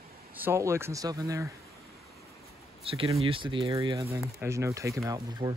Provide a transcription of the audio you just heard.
Salt licks and stuff in there. So get them used to the area, and then, as you know, take them out before.